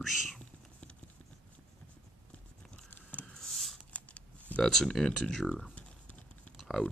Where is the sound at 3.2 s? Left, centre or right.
Centre.